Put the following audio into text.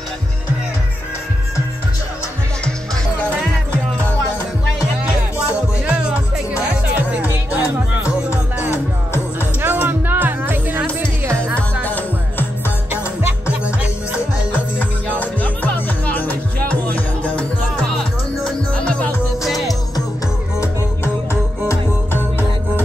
No, I'm taking a video. No, I'm not. I'm taking a video. I thought you were. I'm about to call Miss Joe on y'all. I'm about to tell.